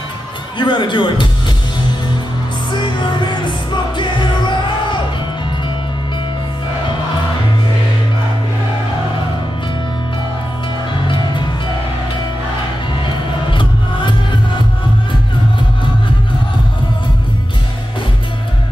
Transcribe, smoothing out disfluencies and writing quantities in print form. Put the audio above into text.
You better do it. Singer in a smoking room.